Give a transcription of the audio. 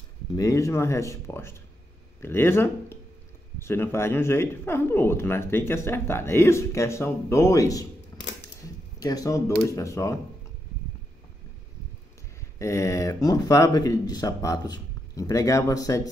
Mesma resposta. Beleza? Você não faz de um jeito, faz do outro, mas tem que acertar, não é isso? Questão 2. Questão 2, pessoal. Uma fábrica de sapatos empregava